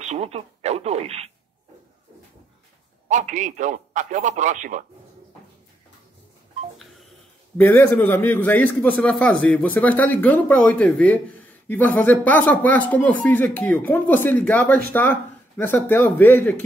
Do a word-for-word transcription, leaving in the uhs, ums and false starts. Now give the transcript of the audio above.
Assunto é o dois. Ok, então, até uma próxima. Beleza, meus amigos? É isso que você vai fazer. Você vai estar ligando para a Oi T V e vai fazer passo a passo como eu fiz aqui. Quando você ligar, vai estar nessa tela verde aqui.